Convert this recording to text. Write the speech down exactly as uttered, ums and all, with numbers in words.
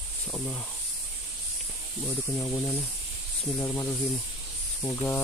InsyaAllah. Baru ada penyawanan ya. Bismillahirrahmanirrahim. Semoga.